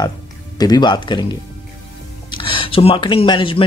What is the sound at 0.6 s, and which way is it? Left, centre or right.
Speech, centre.